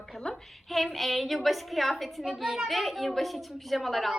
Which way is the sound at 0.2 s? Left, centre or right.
Centre.